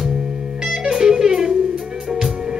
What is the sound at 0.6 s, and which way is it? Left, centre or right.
Music, centre.